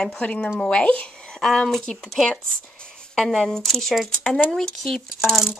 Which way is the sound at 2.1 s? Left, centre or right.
Centre.